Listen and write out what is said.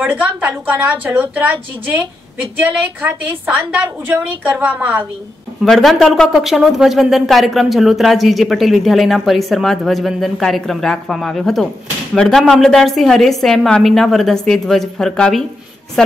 વડગામ તાલુકાના જલોત્રા જીજે વિદ્યાલય ખાતે શાનદાર ઉજવણી કરવામાં આવી. વડગામ તાલુકા કક્ષાનો ધ્વજવંદન કાર્યક્રમ જલોત્રા જીજે પટેલ વિદ્યાલયના પરિસરમાં ધ્વજવંદન કાર્યક્રમ રાખવામાં આવ્યો હતો. વડગામ મામલતદાર શ્રી હરેશ એમ આમીનના વરદ હસ્તે ધ્વજ ફરકાવી.